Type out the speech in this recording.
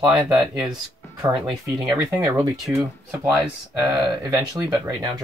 That is currently feeding everything. There will be two supplies eventually, but right now